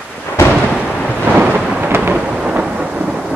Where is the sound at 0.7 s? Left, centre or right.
Centre.